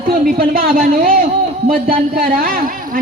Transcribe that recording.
तुम्ही पण बाबानो मतदान करा.